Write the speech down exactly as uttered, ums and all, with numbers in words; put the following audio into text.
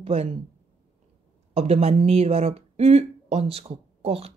Op de manier waarop u ons gekocht.